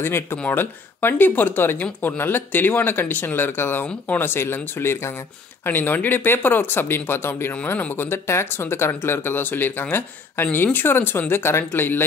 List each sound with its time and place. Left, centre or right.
0.0 s speech: left